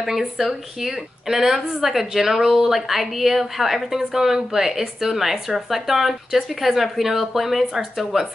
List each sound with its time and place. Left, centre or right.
0.0 s speech: centre
1.3 s speech: centre
1.7 s a woman's voice: centre